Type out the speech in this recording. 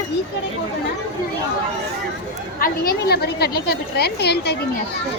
ಈ ಕಡೆ ಹೋಗೋಣ. ಅಲ್ಲಿ ಏನಿಲ್ಲ, ಬರೀ ಕಡ್ಲೆಕಾಯಿ ಬಿಟ್ರೆ ಅಂತ ಹೇಳ್ತಾ ಇದ್ದೀನಿ ಅಷ್ಟೇ.